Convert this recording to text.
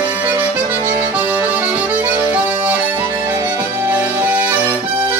(no speech)